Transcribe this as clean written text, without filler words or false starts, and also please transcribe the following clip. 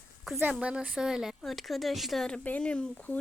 Kuzen, bana söyle. Arkadaşlar, benim